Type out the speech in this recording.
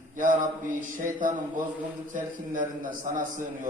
Ya Rabbi, şeytanın bozguncu telkinlerinden sana sığınıyorum.